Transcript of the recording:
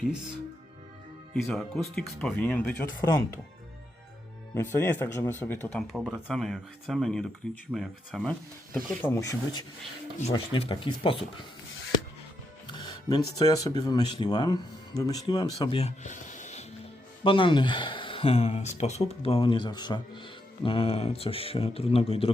Napis Isoacoustics powinien być od frontu. Więc to nie jest tak, że my sobie to tam poobracamy, jak chcemy, nie dokręcimy, jak chcemy, tylko to musi być właśnie w taki sposób. Więc co ja sobie wymyśliłem? Wymyśliłem sobie banalny sposób, bo nie zawsze coś trudnego i drogiego.